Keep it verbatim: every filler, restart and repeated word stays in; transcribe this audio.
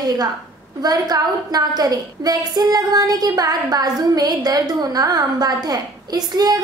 रहेगा। वर्कआउट ना करें। वैक्सीन लगवाने के बाद बाजू में दर्द होना आम बात है, इसलिए।